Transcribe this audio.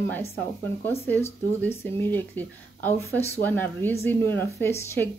Myself, when God says do this immediately, I'll first want a reason, when I first check.